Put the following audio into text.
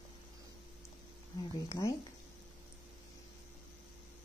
My red lake.